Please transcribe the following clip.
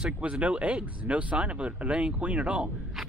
There was no eggs, no sign of a laying queen at all.